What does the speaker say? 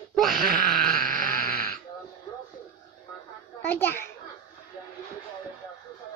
Gajah.